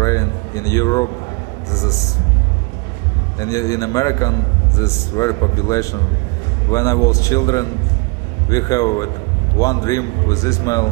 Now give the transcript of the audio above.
In Europe, this is in American, this very population. When I was children, we have one dream with Ismael.